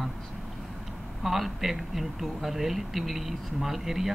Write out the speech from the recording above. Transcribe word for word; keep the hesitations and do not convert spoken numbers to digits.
All packed into a relatively small area.